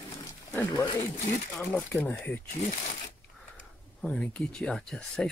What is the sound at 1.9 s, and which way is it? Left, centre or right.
Speech, left.